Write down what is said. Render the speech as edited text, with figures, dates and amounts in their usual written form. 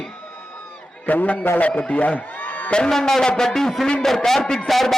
கல்லங்காலப்பட்டியா? கல்லங்காலப்பட்டி cylinder Karthik சார்பாக.